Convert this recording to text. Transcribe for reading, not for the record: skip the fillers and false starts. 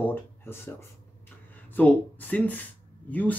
Herself. So since you